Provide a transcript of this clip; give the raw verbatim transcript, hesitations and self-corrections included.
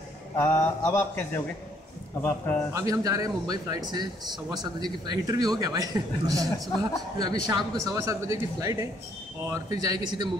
आ, अब आप कैसे जाओगे? अब आपका अभी हम जा रहे हैं मुंबई फ्लाइट से, सवा सात बजे की फ्लाइट। हीटर भी हो गया भाई सुबह, अभी शाम को सवा सात बजे की फ़्लाइट है और फिर जाएगी सीधे मुंबई।